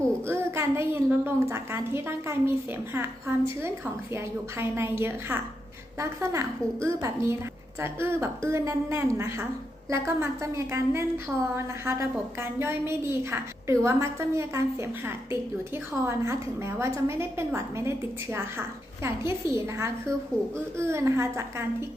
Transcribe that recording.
หูอื้อการได้ยินลดลงจากการที่ร่างกายมีเสมหะความชื้นของเสียอยู่ภายในเยอะค่ะ ลักษณะหูอื้อแบบนี้นะจะอื้อแบบอื้อแน่น ๆนะคะ แล้วก็มักจะมีอาการแน่นท้องนะคะ ระบบการย่อยไม่ดีค่ะ หรือว่ามักจะมีอาการเสมหะติดอยู่ที่คอนะคะ ถึงแม้ว่าจะไม่ได้เป็นหวัดไม่ได้ติดเชื้อค่ะ อย่างที่4นะคะคือหูอื้อๆนะคะ จากการที่